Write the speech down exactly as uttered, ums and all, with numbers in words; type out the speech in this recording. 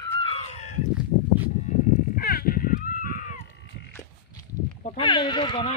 প্ৰথম দেখিছোঁ।